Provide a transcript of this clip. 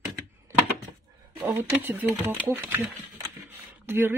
А вот эти две упаковки, две